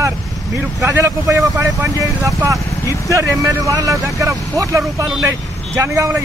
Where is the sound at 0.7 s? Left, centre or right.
Right.